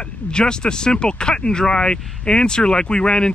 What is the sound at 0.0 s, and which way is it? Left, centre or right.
Speech, left.